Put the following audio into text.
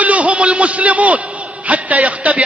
هم المسلمون حتى يختبئ.